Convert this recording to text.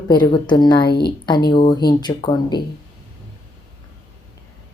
పెరుగుతున్నాయి అని ఊహించుకోండి.